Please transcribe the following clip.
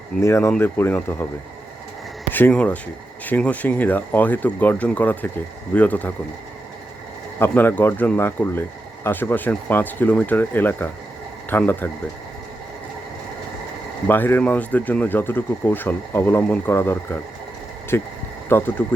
নিরানন্দে পরিণত হবে। সিংহ রাশি। সিংহ সিংহীরা অহেতুক গর্জন করা থেকে বিরত থাকুন। আপনারা গর্জন না করলে আশেপাশের 5 কিলোমিটার এলাকা ঠান্ডা থাকবে। বাহিরের মানুষদের জন্য যতটুকু কৌশল অবলম্বন করা দরকার, ঠিক ততটুকু।